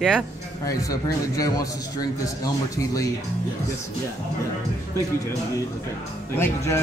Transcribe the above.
Yeah. All right, so apparently Joe wants us to drink this Elmer T. Lee. Yes, yeah. Thank you, Joe. Okay. Thank you, Joe.